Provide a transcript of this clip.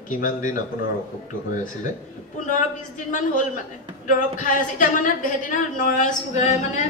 কিমান দিন আপোনাৰ অসুখটো হৈ আছিলে? 15-20 দিনমান হ'ল, মানে দৰৱ খাই আছে। এতিয়া মানে সেইদিনা নৰা চুগাৰ মানে।